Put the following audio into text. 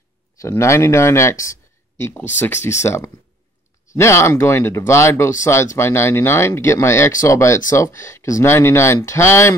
So 99x equals 67. Now I'm going to divide both sides by 99 to get my x all by itself, because 99 times